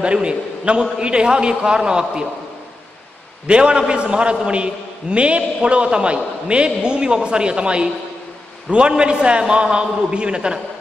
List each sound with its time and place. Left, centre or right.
0.0 s a man's voice: right
3.4 s a man's voice: right